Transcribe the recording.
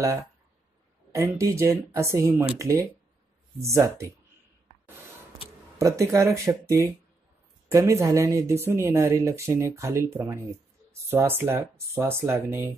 Antigen असेही म्हटले जाते. प्रतिकारक शक्ती कमी झाल्याने दिसून येणारी लक्षणे खालीलप्रमाणे आहेत. श्वास लागणे.